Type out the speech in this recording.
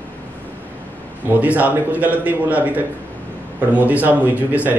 मोदी साहब ने कुछ गलत नहीं बोला अभी तक, पर मोदी साहब मुइज्जू के।